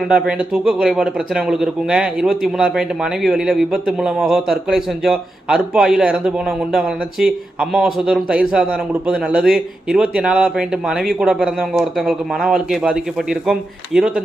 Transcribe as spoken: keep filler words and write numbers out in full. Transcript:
ரெண்டாவது பாயிண்ட், தூக்க குறைபாடு பிரச்சனை உங்களுக்கு இருக்குங்க. இருபத்தி மூணாவது பாயிண்ட், மனைவி வழியில் விபத்து மூலமாக தற்கொலை செஞ்சோ அற்பாயில் இறந்து போனவங்க உண்டு. அவங்களை நினச்சி அமாவாசை தோறும் தயிர் சாதம் கொடுப்பது நல்லது. இருபத்தி நாலாவது பாயிண்ட், மனைவி கூட பிறந்தவங்க ஒருத்தவங்களுக்கு மன வாழ்க்கை பாதிக்கப்பட்டிருக்கும். இருபத்தஞ்சு.